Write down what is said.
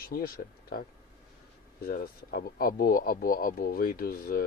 Зручніше, так? Зараз або вийду з.